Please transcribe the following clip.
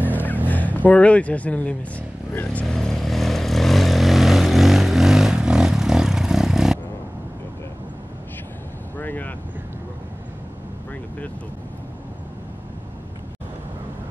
We're really testing the limits. Really? Bring the pistol.